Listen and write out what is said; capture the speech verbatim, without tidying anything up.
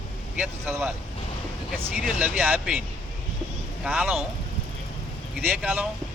గీత చదవాలి. ఇంకా సీరియల్ అవి ఆపేయండి. కాలం ఇదే కాలం.